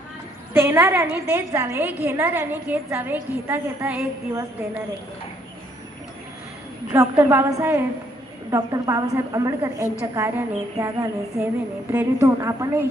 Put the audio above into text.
देणाऱ्याने देत जावे, घेणाऱ्याने घेत जावे, घेता घेता एक दिवस देणार येते. डॉक्टर बाबासाहेब आंबेडकर यांच्या कार्याने, त्यागाने, सेवेने प्रेरित होऊन आपणही.